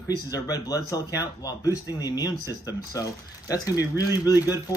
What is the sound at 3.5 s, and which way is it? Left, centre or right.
Speech, left.